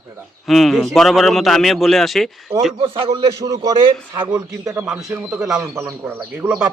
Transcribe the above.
বরাবরের মতো আমিও বলে আসি, অল্প ছাগল শুরু করেন, ছাগল কিন্তু একটা মানুষের মতো করে লালন পালন করা লাগে। এগুলো।